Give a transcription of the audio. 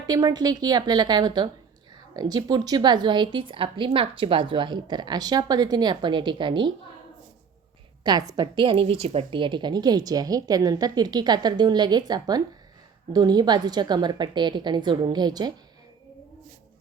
ते म्हटले की आपल्याला काय होतं, जी पुढची बाजू आहे तीच आपली मागची बाजू आहे. तर अशा पद्धतीने आपण या ठिकाणी काचपट्टी आणि विचीपट्टी या ठिकाणी घ्यायची आहे. त्यानंतर तिरकी कातर देऊन लगेच आपण दोन्ही बाजूच्या कमरपट्ट्या या ठिकाणी जोडून घ्यायच्या.